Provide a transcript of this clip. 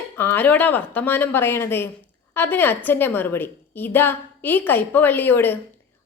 ആരോടാ വർത്തമാനം പറയണത്? അതിന് അച്ഛന്റെ മറുപടി, ഇതാ ഈ കയ്പവള്ളിയോട്.